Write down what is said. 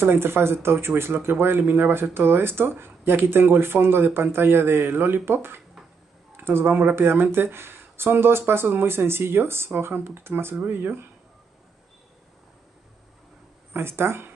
La interfaz de TouchWiz. Lo que voy a eliminar va a ser todo esto. Y aquí tengo el fondo de pantalla de Lollipop. Entonces vamos rápidamente. Son dos pasos muy sencillos. Baja un poquito más el brillo. Ahí está.